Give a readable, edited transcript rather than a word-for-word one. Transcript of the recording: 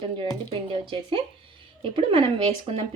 చూడండి పిండి వచ్చేసి. ఇప్పుడు మనం వేసుకుందాం.